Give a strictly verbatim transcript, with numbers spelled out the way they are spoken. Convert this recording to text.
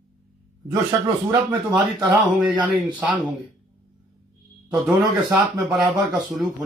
जो शक्ल सूरत में तुम्हारी तरह होंगे, यानी इंसान होंगे, तो दोनों के साथ में बराबर का सुलूक।